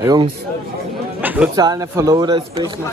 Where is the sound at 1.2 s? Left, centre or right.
Centre.